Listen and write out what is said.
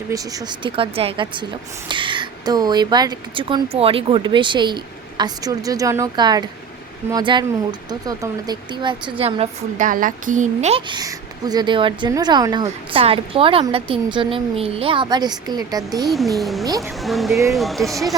বেশি স্বস্তিকর জায়গা ছিল। তো এবার কিছুক্ষণ পরই ঘটবে সেই আশ্চর্যজনক আর মজার মুহূর্ত। তো তোমরা দেখতেই পাচ্ছ যে আমরা ফুল ডালা কিনে পুজো দেওয়ার জন্য রওনা হচ্ছি। তারপর আমরা তিনজনে মিলে আবার এসকেলেটার দিয়েই নেমে মন্দিরের উদ্দেশ্যে।